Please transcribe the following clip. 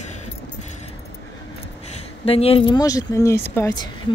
Даниэль не может на ней спать.